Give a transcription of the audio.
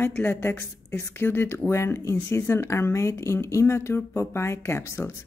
White latex exuded when incisions are made in immature pawpaw capsules.